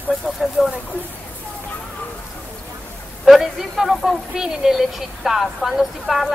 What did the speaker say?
Questa occasione qui. Non esistono confini nelle città quando si parla.